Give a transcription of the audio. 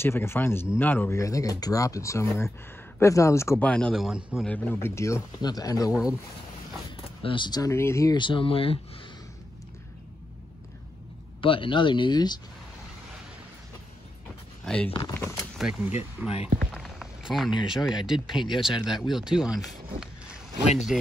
See if I can find this nut over here. I think I dropped it somewhere. But if not, let's go buy another one. Whatever, no big deal. Not the end of the world. Unless it's underneath here somewhere. But in other news, if I can get my phone here to show you, I did paint the outside of that wheel too on Wednesday.